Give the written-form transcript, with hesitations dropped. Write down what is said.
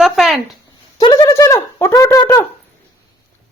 Pant. চলো চলো চলো, ওঠো ওঠো ওঠো।